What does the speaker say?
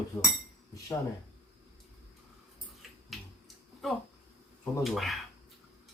없어. 희한해. 또. 존나 좋아.